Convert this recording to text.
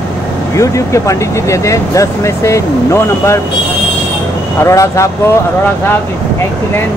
YouTube के पंडित जी देते हैं 10 में से 9 नंबर अरोड़ा साहब को। अरोड़ा साहब एक्सीलेंट।